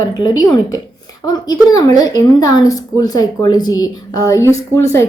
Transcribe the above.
പറഞ്ഞിട്ടുള്ളൊരു യൂണിറ്റ്. അപ്പം ഇതിൽ നമ്മൾ എന്താണ് സ്കൂൾ സൈക്കോളജി, ഈ സ്കൂൾ